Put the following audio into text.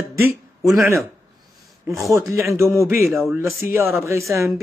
المادي والمعنوي. الخوت اللي عنده موبيله ولا سيارة بغى يساهم.